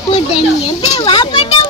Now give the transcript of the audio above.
我的棉被玩不到。